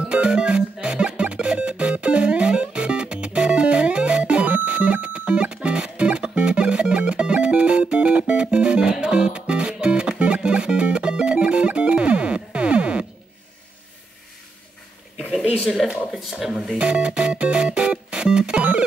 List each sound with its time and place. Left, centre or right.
0.1 s music: centre
15.8 s a sound: centre
16.7 s music: centre